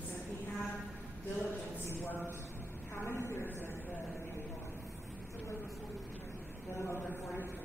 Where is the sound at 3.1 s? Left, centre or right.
Left.